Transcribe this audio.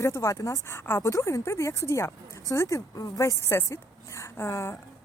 Врятувати нас. А по-друге, він прийде як суддя, судити весь всесвіт.